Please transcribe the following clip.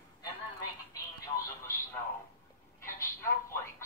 And then make angels in the snow. Catch snowflakes.